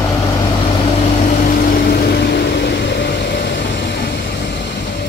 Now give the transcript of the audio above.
(no speech)